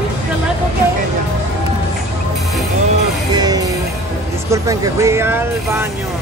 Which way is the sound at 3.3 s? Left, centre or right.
Centre.